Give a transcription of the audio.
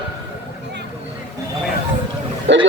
এই।